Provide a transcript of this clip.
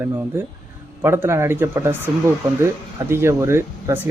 வந்து படத்தில் நடிக்கப்பட்ட சிம்புவுக்கு வந்து அதிக ஒரு ரசிகர்.